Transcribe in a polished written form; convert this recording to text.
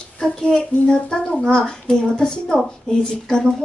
っかけになったのが、私の実家の方。